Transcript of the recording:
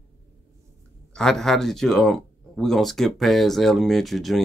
How did you we gonna skip past elementary, junior.